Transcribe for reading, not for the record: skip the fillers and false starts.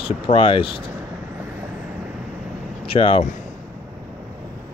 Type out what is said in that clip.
Surprised. Ciao.